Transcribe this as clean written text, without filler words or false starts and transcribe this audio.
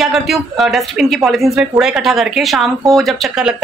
क्या करती हूँ, डस्टबिन की पॉलीथीन्स में कूड़ा इकट्ठा करके शाम को जब चक्कर लगता